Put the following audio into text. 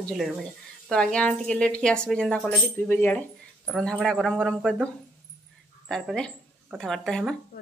ଝୁଲେର୍ ଭଜା। ତ ଆଜ୍ଞା ଟିକେ ଲେଟ୍ କି ଆସବେ, ଯେନ୍ତା କଲେ ବି 2 ବଜେ ଆଡ଼େ। ତ ରନ୍ଧାବଢ଼ା ଗରମ ଗରମ କରିଦଉଁ, ତାରପରେ କଥାବାର୍ତ୍ତା ହେମା।